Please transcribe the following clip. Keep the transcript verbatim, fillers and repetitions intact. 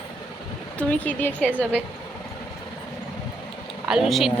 তুমি কি দিয়ে খেয়ে যাবে? আলু সিদ্ধ।